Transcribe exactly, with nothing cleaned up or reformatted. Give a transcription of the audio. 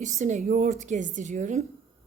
Üstüne yoğurt gezdiriyorum.